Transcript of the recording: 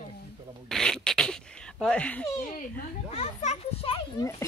Ei, manga. É um saco cheio.